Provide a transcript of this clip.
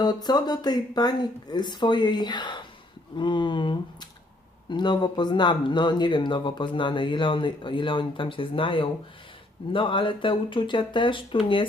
No co do tej pani swojej nowo poznanej, no nie wiem, nowo poznanej, ile oni tam się znają, no ale te uczucia też tu nie